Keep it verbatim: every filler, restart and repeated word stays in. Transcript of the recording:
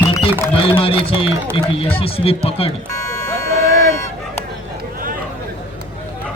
प्रतीक बैलमारीची एक यशस्वी पकड.